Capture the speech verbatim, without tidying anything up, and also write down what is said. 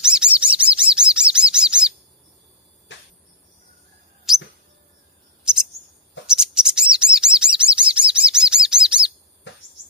(no speech)